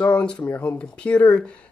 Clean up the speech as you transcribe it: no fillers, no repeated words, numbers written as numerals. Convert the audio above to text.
Songs from your home computer.